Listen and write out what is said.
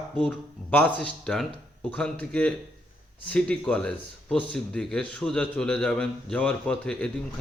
পুর bus stand, ওখান থেকে সিটি কলেজ পশ্চিম দিকে সোজা চলে যাবেন। যাওয়ার পথে এতিমখানা।